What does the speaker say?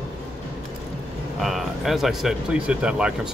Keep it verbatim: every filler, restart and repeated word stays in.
Uh, as I said, please hit that like and